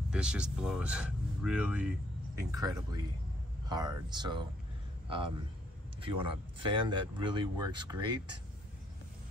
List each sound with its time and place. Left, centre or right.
0.1 s speech: centre
2.5 s a man's voice: centre